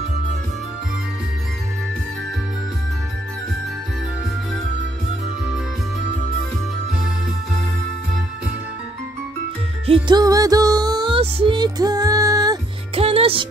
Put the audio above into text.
人はどうした悲し。